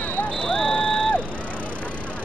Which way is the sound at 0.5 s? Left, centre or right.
Left.